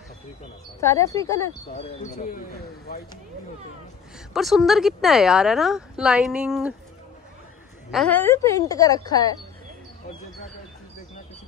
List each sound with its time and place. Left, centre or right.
0.7 s a woman's voice: centre
4.3 s speech: centre
7.9 s a woman's voice: centre